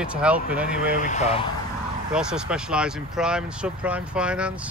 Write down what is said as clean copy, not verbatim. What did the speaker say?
Here to help in any way we can. We also specialise in prime and subprime finance.